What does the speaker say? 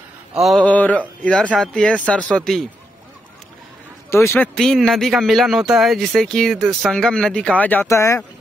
और इधर से आती है सरस्वती। तो इसमें तीन नदी का मिलन होता है जिसे कि संगम नदी कहा जाता है।